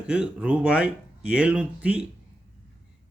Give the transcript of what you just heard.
ரூபாய் 700.